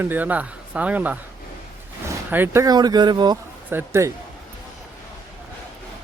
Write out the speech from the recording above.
ഉണ്ട് കണ്ടാ, സാധനം കണ്ടാ. ഹൈടെക് അങ്ങോട്ട് കയറിയപ്പോ സെറ്റായി.